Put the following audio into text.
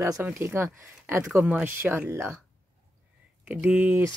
اساں وی ٹھیک ہاں۔ اے تکو ماشاءاللہ کڈی۔